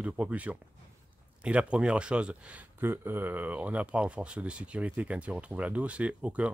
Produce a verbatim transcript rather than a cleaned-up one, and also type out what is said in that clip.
De propulsion. Et la première chose qu'on euh, apprend en force de sécurité quand il retrouve l'ado, c'est aucun.